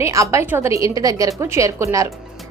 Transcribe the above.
అబ్బయ్య చౌదరి ఇంటి దగ్గరకు చేరుకున్నారు.